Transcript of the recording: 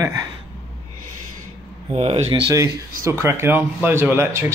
As you can see, still cracking on. Loads of electrics.